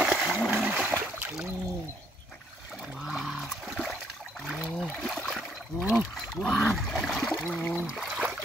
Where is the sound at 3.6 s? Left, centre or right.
Centre.